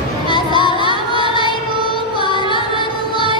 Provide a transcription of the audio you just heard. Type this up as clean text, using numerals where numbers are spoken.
Assalamualaikum warahmatullahi.